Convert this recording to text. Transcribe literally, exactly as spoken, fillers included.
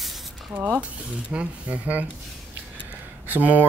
Cool. Mm-hmm, mm-hmm. Some more.